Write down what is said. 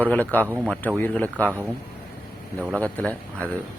அவர்களுக்காகவும் மற்ற உயிர்களுக்காகவும் இந்த உலகத்தில் அது.